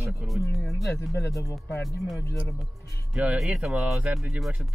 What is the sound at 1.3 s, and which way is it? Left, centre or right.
Speech, left.